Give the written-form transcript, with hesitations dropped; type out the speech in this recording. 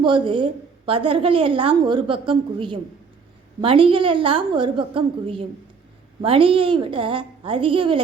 போது பதர்கள் எல்லாம் ஒரு பக்கம் குவியும், மணிகள் எல்லாம் ஒரு பக்கம் குவியும். மணியை விட அதிக விலை.